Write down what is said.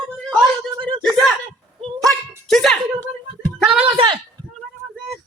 কিসে? হাই, কিসে? খেলা বাড়ি মারছে।